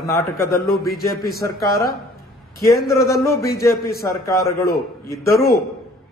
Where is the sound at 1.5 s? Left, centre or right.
Centre.